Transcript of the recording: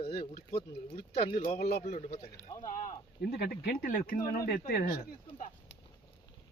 అదే ఉడికిపోతుంది. ఉడికితే అన్ని లోపల లోపల ఉండిపోతాయి కదా. ఎందుకంటే గంటి లేదు, కింద నుండి ఎత్తే.